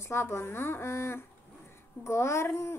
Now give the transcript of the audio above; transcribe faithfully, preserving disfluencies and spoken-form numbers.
Slobodno. E, Gornji.